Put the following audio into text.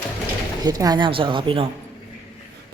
เฮ็ดงานยามเช้าครับพี่น้อง